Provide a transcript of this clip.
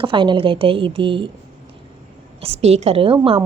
ఫైనల్గా అయితే ఇది స్పీకరు. మా